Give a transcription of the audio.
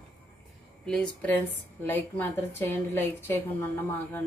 Please friends, like మాత్రం చేయండి, like చేయకుండా ఉన్న మాకండి.